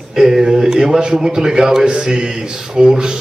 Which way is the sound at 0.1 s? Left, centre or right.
Centre.